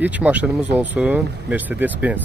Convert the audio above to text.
İlk maşınımız olsun Mercedes-Benz.